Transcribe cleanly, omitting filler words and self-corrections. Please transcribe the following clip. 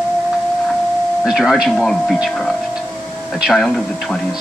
Mr. Archibald Beechcroft, a child of the 20th